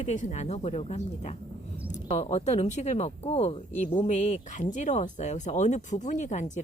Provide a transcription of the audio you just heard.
대해서 나눠보려고 합니다. 어떤 음식을 먹고 이 몸이 간지러웠어요. 그래서 어느 부분이 간지러웠어요.